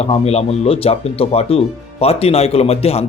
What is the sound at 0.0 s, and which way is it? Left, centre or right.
Speech, left.